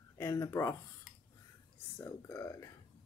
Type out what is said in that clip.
And the broth. So good.